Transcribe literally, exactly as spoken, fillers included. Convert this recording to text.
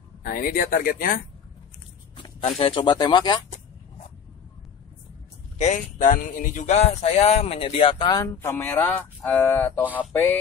Nah, ini dia targetnya. Akan saya coba tembak ya. Oke, dan ini juga saya menyediakan kamera eh, atau H P.